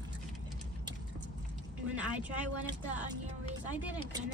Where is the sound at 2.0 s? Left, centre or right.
Centre.